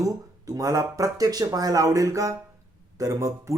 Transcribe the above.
तुम्हाला प्रत्यक्ष पाहायला आवडेल का? तर मग.